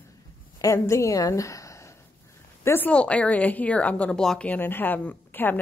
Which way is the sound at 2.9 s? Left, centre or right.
Centre.